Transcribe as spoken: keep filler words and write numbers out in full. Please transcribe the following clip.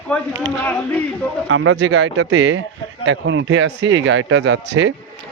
আমরা যে গাড়িটাতে এখন উঠে আছি, এই গাড়িটা যাচ্ছে।